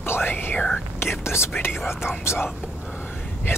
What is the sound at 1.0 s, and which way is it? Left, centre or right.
Whispering, left.